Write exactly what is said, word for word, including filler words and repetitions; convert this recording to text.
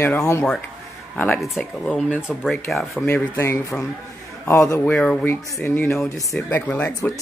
Their homework. I like to take a little mental break out from everything, from all the wear weeks, and, you know, just sit back, relax. Which